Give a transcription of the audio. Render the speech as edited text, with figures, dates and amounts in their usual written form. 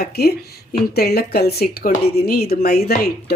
ಹಾಕಿ ಹಿಂಗೆ ತೆಳ್ಳಗೆ ಕಲಸಿಟ್ಕೊಂಡಿದ್ದೀನಿ. ಇದು ಮೈದಾ ಹಿಟ್ಟು.